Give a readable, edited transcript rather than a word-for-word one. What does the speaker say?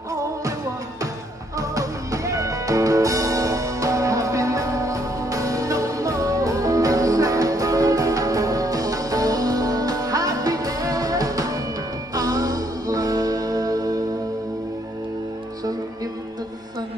Only one. Oh yeah. Happiness, no more be sad. Happiness, I'm glad. So if the sun